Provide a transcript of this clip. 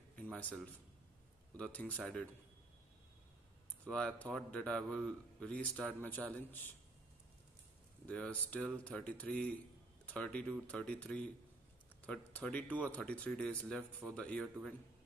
in myself for the things I did. So I thought that I will restart my challenge. There are still 32 or 33 days left for the year to end.